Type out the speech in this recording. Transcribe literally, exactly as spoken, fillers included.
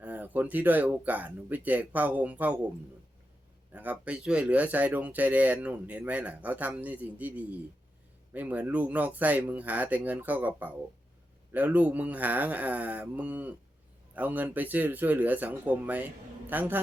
คนที่ด้อยโอกาสหนูไปแจกผ้าห่มผ้าห่ม นะครับ ไปช่วยเหลือชายดงชายแดนนู่นเห็นไหมล่ะเขาทำในสิ่งที่ดี ไม่เหมือนลูกนอกไส้มึงหาแต่เงินเข้ากระเป๋า แล้วลูกมึงหาอ่ามึง เอาเงินไปช่วยช่วยเหลือสังคมไหมทั้งทั้ง